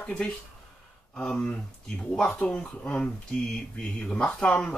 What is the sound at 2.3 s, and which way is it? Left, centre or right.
Speech, left.